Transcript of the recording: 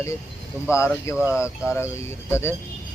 ತುಂಬ ಆರೋಗ್ಯಕರವಾಗಿರುತ್ತದೆ.